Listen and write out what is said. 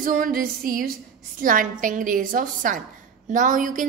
Zone receives slanting rays of sun. Now you can